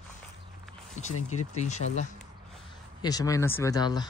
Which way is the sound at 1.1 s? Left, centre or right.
Left.